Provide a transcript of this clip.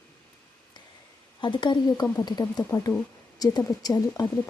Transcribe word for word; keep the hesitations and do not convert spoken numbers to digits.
అధికార యోగం పట్టడంతో పాటు జీతభత్యాలు, అదనపు.